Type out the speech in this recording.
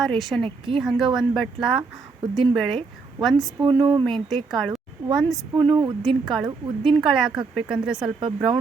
Ration ಅಕ್ಕಿ, ಹಂಗೆ ಒಂದು ಬಟ್ಲ ಉದ್ದಿನಬೇಳೆ, 1 ಸ್ಪೂನು ಮೆಂತ್ಯಕಾಳು, 1 ಸ್ಪೂನು ಉದ್ದಿನಕಾಳು. ಉದ್ದಿನಕಾಳು ಯಾಕೆ ಹಾಕ್ಬೇಕಂದ್ರೆ ಸ್ವಲ್ಪ ಬ್ರೌನ್.